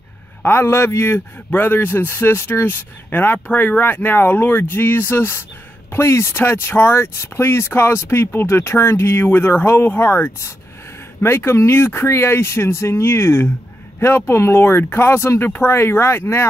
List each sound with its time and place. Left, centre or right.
0.4 s a man's voice: left